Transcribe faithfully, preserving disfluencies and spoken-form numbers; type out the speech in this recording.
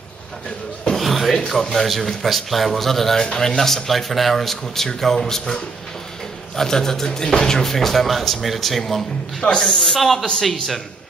God knows who the best player was. I don't know. I mean, Nasser played for an hour and scored two goals, but I, the, the, the individual things don't matter to me. The team won. Sum up the season.